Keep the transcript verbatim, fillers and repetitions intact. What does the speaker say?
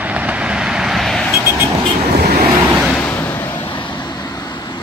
(no speech)